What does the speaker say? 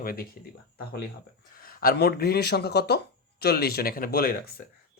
দেখিয়ে দিবা, তাহলেই হবে। আর মোট গৃহিণীর সংখ্যা কত? 40 জন, এখানে বলেই রাখছে।